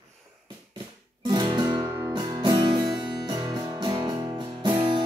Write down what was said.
(no speech)